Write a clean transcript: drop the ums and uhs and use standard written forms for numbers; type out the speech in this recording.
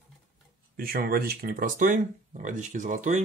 Причем водички не простой, а водички золотой.